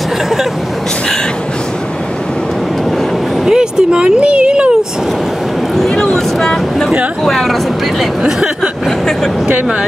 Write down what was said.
Eestimaa on nii ilus! Ilus vä? Nagu 6-eurosed prillid. Käime.